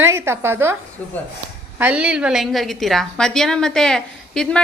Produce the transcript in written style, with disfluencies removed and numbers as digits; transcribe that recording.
ಚೆನ್ನಾಗಿತ್ತಪ್ಪ ಅದು? ಸೂಪರ್. ಅಲ್ಲಿ ಇಲ್ವಲ್ಲ, ಹೆಂಗಾಗಿತ್ತೀರಾ ಮಧ್ಯಾಹ್ನ ಮತ್ತೆ ಇದು.